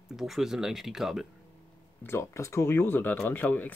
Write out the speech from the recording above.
Wofür sind eigentlich die Kabel? So, das Kuriose daran, ich habe